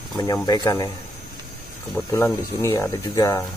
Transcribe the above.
Menyampaikan ya. Kebetulan di sini ada juga.